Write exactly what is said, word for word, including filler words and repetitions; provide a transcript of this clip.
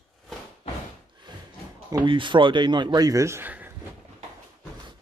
All you Friday night ravers.